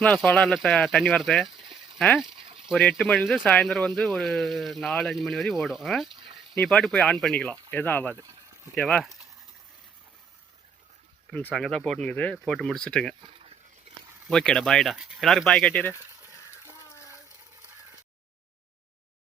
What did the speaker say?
சோலாரில் தண்ணி வரது. ஆ, ஒரு 8 மணிலேருந்து சாயந்தரம் வந்து ஒரு 4-5 மணி வரையும் ஓடும். ஆ, நீ பாட்டு போய் ஆன் பண்ணிக்கலாம், எதுவும் ஆகாது. ஓகேவா ஃப்ரெண்ட்ஸ்? அங்கே தான் போட்டுங்குது, போட்டு முடிச்சுட்டுங்க. ஓகேடா, பாய்டா. எல்லோரும் பாய் கட்டிடு.